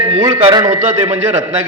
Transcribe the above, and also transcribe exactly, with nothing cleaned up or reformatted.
मूळ कारण होतं ते म्हणजे रत्नागिरी.